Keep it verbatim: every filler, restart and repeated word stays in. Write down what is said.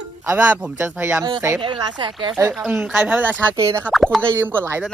เอาว่าผมจะพยายาม เออใคร save แพ้เวลาแชร์แก เอออืมใครแพ้เวลาชาเกนะครับทุกคนก็อย่าลืมกดไลค์ด้วยนะ